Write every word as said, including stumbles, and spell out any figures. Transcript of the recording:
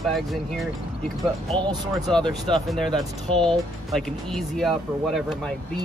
Bags in here. You can put all sorts of other stuff in there that's tall, like an easy up or whatever it might be.